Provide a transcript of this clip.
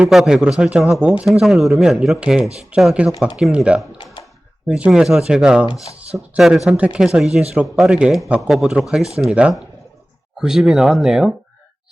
1과 100으로 설정하고 생성을 누르면 이렇게 숫자가 계속 바뀝니다. 이 중에서 제가 숫자를 선택해서 이진수로 빠르게 바꿔보도록 하겠습니다. 90이 나왔네요.